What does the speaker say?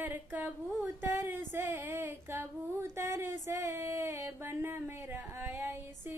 कबूतर से, कबूतर से, बन्ना मेरा आया इस।